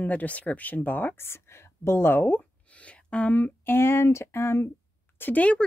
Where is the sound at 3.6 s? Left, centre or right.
Left.